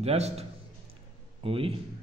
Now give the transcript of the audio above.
Just we